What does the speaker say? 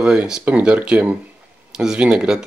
Z pomidorkiem, z winegretem.